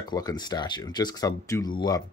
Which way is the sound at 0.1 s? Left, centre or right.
Centre.